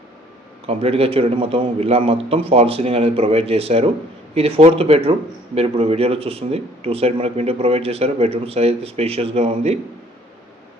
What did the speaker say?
కంప్లీట్గా చూడండి, మొత్తం విల్లా మొత్తం ఫాల్ సీలింగ్ అనేది ప్రొవైడ్ చేశారు. ఇది ఫోర్త్ బెడ్రూమ్ మీరు ఇప్పుడు వీడియోలో చూస్తుంది. టూ సైడ్ మనకు విండో ప్రొవైడ్ చేశారు. బెడ్రూమ్ సైజ్ అయితే స్పేషియస్గా ఉంది.